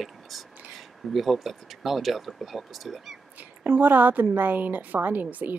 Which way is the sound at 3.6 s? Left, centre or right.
Right.